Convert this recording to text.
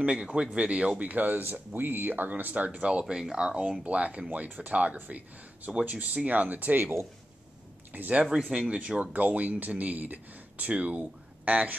Make a quick video because we are going to start developing our own black and white photography. So what you see on the table is everything that you're going to need to actually